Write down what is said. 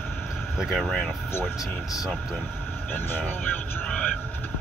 I think I ran a 14 something on that. Four-wheel drive.